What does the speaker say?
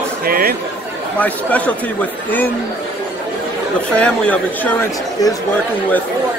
Okay. My specialty within the family of insurance is working with